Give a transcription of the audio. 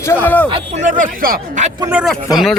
আয় 1500, আয় 1500।